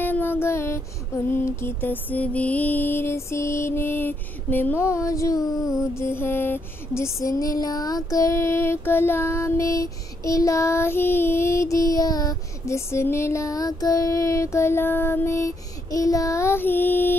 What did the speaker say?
मगर उनकी तस्वीर सीने में मौजूद है। जिसने लाकर कलामे इलाही दिया, जिसने लाकर कलामे इलाही।